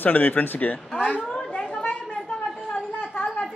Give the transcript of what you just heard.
మీ ఫ్రెండ్స్కి.